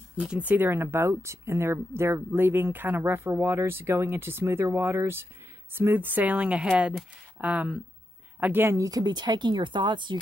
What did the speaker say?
You can see they're in a boat and they're leaving kind of rougher waters, going into smoother waters, smooth sailing ahead. Again, you could be taking your thoughts. You